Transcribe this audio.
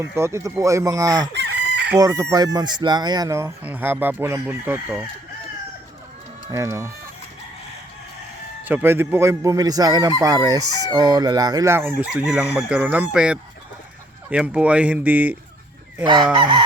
Buntot. Ito po ay mga 4 to 5 months lang. Ayan oh, ang haba po ng buntot oh. Ayan oh. So pwede po kayong pumili sa akin ng pares o lalaki lang kung gusto niyo lang magkaroon ng pet. Yan po ay hindi.